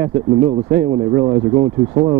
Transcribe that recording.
It in the middle of the sand when they realize they're going too slow.